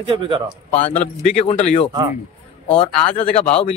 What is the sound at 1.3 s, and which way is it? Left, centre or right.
Speech, left.